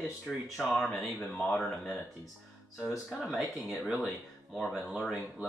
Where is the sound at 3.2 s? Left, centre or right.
Centre.